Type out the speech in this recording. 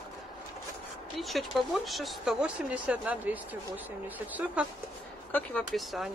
И чуть побольше, 180 на 280. Все как и в описании.